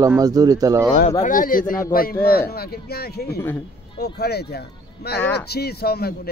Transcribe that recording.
مزدوری تلا، اوئے باقی کتنا گھٹ ہے۔ او کھڑے تھیا۔ میں آکھیا 600 میکوں ݙے۔